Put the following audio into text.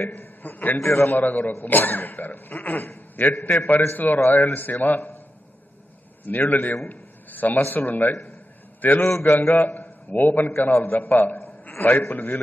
NT Ramarao గారు ఒక మాట చెప్పారు, ఎట్టి పరిస్థితుల్లో రాయలసీమ నీళ్లు లేవు, సమస్యలున్నాయి, తెలుగు గంగా ఓపెన్ కెనాల్ తప్ప పైపులు వీలు.